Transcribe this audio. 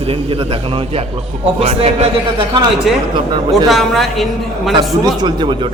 Rent যেটা দেখানো হয়েছে 1 লক্ষ অফিস রেন্টটা যেটা দেখানো হয়েছে, তো আপনার বলছে ওটা আমরা মানে সাবজুডিস চলছে বলছে।